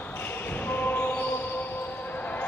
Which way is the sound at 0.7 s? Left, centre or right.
Left.